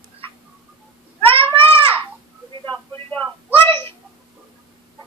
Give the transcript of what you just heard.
Grandma! Put it down, put it down. What is?